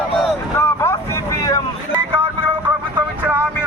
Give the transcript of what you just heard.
జిందాబాద్ CPM. కార్మికులకు ప్రభుత్వం ఇచ్చిన హామీ.